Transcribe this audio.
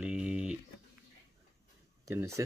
Li Genesis.